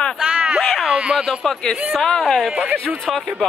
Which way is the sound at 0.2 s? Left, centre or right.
Centre.